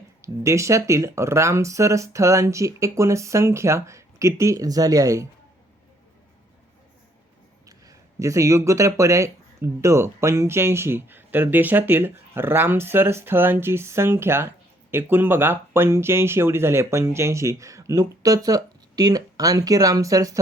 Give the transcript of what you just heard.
देशातील रामसर स्थळांची एकूण संख्या किती झाली आहे? ज्याचं योग्य उत्तर आहे पर्याय ड, 85. तर देशातील रामसर स्थळांची संख्या एकूण बघा 85 एवढी झाली आहे, 85. नुकतंच तीन आणखी रामसर स्थळ.